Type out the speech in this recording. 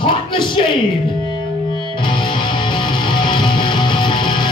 Hot in the Shade.